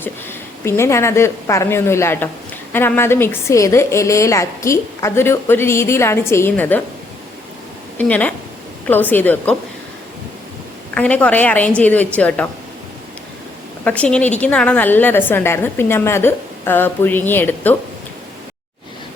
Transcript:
പിന്നെ ഞാനത് പറഞ്ഞൊന്നുമില്ല കേട്ടോ. അങ്ങനെ അമ്മ അത് മിക്സ് ചെയ്ത് ഇലയിലാക്കി. അതൊരു രീതിയിലാണ് ചെയ്യുന്നത്. ഇങ്ങനെ ക്ലോസ് ചെയ്ത് വെക്കും. അങ്ങനെ കുറേ അറേഞ്ച് ചെയ്ത് വെച്ചു കേട്ടോ. പക്ഷെ ഇങ്ങനെ ഇരിക്കുന്നതാണ് നല്ല രസമുണ്ടായിരുന്നു. പിന്നെ അമ്മ അത് പുഴുങ്ങിയെടുത്തു.